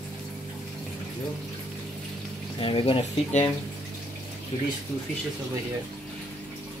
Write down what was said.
There we go. And we're gonna feed them to these two fishes over here.